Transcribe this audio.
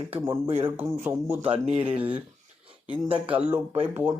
முன்பு இருக்கும் சொம்பு தண்ணீரில் இந்த கல்லுப்பை போட்டு.